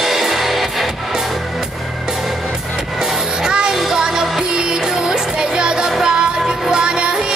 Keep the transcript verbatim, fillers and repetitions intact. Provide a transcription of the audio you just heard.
I'm gonna be the special, the proud you wanna hear.